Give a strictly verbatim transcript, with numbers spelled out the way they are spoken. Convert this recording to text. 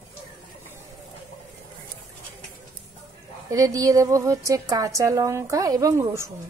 এতে দিয়ে দেবো হচ্ছে কাঁচা লঙ্কা এবং রসুন।